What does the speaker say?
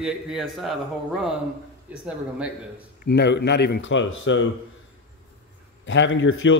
PSI the whole run, it's never gonna make this. No, not even close. So having your fuel